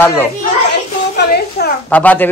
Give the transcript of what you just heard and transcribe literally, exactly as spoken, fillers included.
Es todo cabeza. Papá, te